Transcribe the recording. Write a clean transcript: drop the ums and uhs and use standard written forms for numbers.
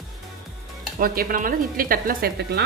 Okay, இப்போ நம்ம வந்து இட்லி தட்டில் சேர்த்துக்கலாம்.